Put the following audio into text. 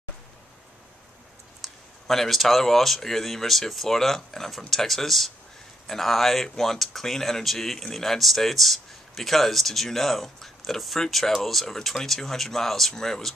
My name is Tyler Walsh. I go to the University of Florida, and I'm from Texas. And I want clean energy in the United States because, did you know that a fruit travels over 2,200 miles from where it was